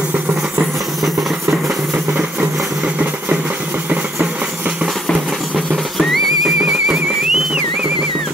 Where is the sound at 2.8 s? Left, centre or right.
Right.